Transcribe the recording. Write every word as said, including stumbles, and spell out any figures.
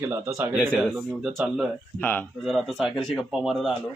केला. आता सागरकडे Yes, yes. आलो मी, उद्या चाललोय. हां तर जर आता सागरशी गप्पा मारायला आलो.